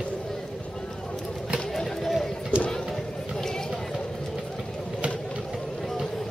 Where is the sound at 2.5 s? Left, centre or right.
Right.